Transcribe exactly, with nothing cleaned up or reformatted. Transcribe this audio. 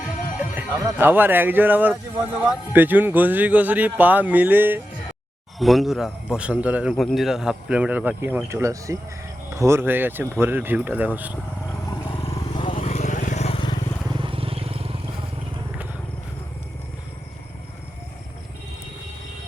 আবার একজন আবার পেছন ঘষরি ঘষরি পা মিলে। বন্ধুরা, বসন্ত রায়ের মন্দির আর হাফ কিলোমিটার বাকি, আমরা চলে আসছি। ভোর হয়ে গেছে, ভোরের ভিউটা দেখো।